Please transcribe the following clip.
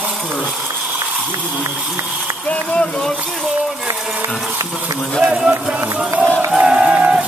Somos los limones.